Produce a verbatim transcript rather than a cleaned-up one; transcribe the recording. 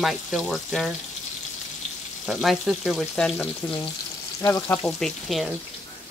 Might still work there. But my sister would send them to me. I have a couple big pans.